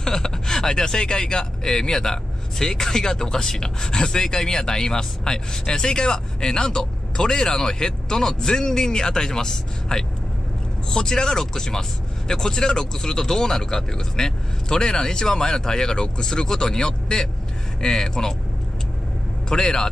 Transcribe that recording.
はい。では正解が、宮田。正解がっておかしいな。正解宮田言います。はい。正解は、なんと、トレーラーのヘッドの前輪に値します。はい。こちらがロックします。で、こちらがロックするとどうなるかということですね。トレーラーの一番前のタイヤがロックすることによって、このトレーラー。